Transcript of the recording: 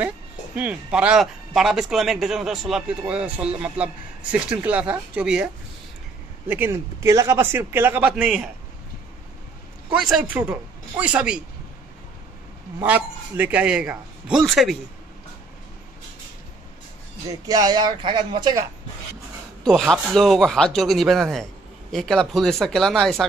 में 12 पीस केला में एक डजन होता है, 16 पीस, 16 मतलब 16 केला था जो भी है। लेकिन केला का बात सिर्फ केला का बात नहीं है, कोई सा भी फ्रूट हो, कोई सा भी मत लेके आइएगा भूल से भी। ये क्या है यार, खाएगा बचेगा। तो आप लोगों को हाथ जोड़ के निवेदन है, ये केला भूल ऐसा केला ना ऐसा।